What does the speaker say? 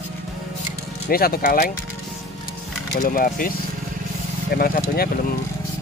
Ini satu kaleng belum habis, emang satunya belum.